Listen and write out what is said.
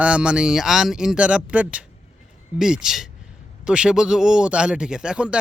মানে uninterrupted beach. তো সে বলছে ও তাহলে ঠিক আছে। এখন।